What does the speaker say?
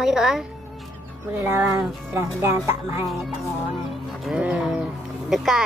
Juga ah. Boleh lah bang, sedang-sedang tak mahal, tak mau orang. Dekat.